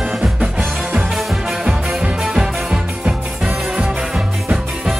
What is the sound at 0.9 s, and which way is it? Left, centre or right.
Music, centre.